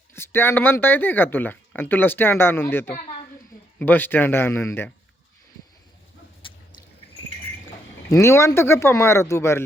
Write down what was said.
Stand म्हणता येते का तुला? आणि तुला स्टँड आणून देतो, बस स्टँड आणून द्या. निवांत गप्पा मारत उभारली.